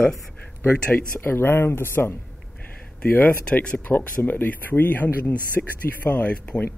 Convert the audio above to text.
Earth rotates around the Sun. The Earth takes approximately 365.